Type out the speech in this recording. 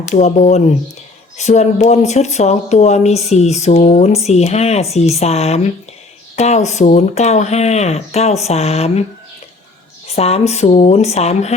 ตัวบน ส่วนบนชุด 2 ตัวมี 40 45 43 90 95 93 30 35